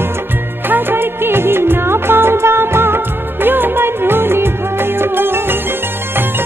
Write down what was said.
खबर केही नपाउँदामा यो मन रुने भयो।